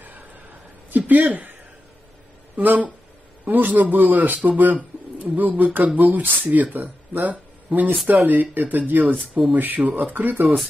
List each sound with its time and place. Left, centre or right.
0.8 s speech: right
2.5 s speech: right
9.4 s speech: centre
9.9 s speech: right